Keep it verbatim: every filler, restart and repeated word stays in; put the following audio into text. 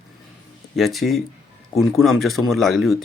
याची कुणकुण आमच्यासमोर लागली होती.